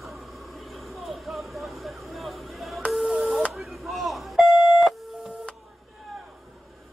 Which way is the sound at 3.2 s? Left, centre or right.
Centre.